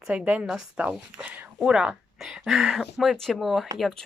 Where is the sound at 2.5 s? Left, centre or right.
Centre.